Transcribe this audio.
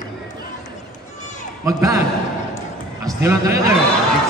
Magbag. Still on.